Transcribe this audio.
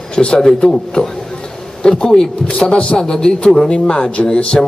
C'è stato di tutto. Per cui sta passando addirittura un'immagine che siamo